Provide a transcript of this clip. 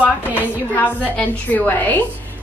Walk in, you have the entryway.